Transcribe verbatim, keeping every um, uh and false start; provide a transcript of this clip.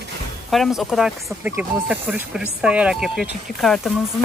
Paramız o kadar kısıtlı ki Buse kuruş kuruş sayarak yapıyor. Çünkü kartımızın